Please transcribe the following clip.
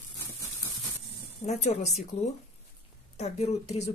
Натерла свеклу. Так, беру 3 зубчика.